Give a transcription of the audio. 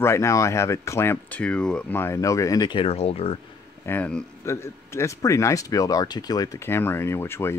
Right now I have it clamped to my Noga indicator holder, and it's pretty nice to be able to articulate the camera any which way.